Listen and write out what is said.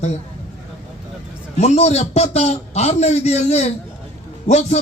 376ನೇ ವಿಧಿಯಲ್ಲಿ ಲೋಕಸಭೆ.